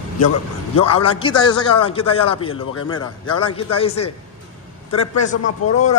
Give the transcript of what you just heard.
Yo a Blanquita, yo sé que a Blanquita ya la pierdo, porque mira, ya Blanquita dice 3 pesos más por hora.